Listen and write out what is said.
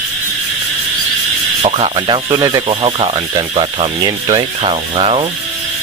ဢေႃႈၶႃႈ ဢွၼ်တၢင်းသုတ်းၼႆႉတႄႉၵေႃႈ ႁဝ်းၶႃႈဢွၼ်ၵၼ်ၵႂႃႇထွမ်ႇငိၼ်းတူၺ်းၶၢဝ်ႇငၢဝ်း